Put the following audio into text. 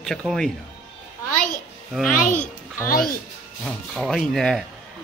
ちゃ可愛いな。はい。うん。はい。かわいい。うん、可愛いね。